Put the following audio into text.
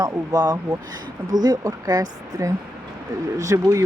Увагу. Були оркестри живої.